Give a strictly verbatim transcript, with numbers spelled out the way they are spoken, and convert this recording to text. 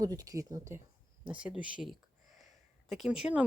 Будуть квітнути на слідуючий рік. Таким чином.